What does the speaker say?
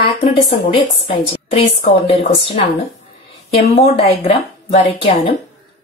Magnetism കൂടി explain ചെയ്യും. 3 സ്കോറിന്റെ ഒരു ക്വസ്റ്റ്യൻ ആണ്. MO diagram വരയ്ക്കാനും.